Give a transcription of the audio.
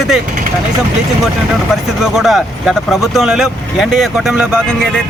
కనీసం బ్లీచింగ్ కొట్టినటువంటి పరిస్థితులు కూడా గత ప్రభుత్వంలో లేవు. ఎన్డీఏ కూటమిలో భాగంగా ఏదైతే